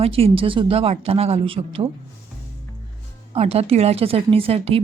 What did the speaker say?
चिंचसुद्धा वाटताना घालू शकतो. आता तिळाच्या चटणीसाठी.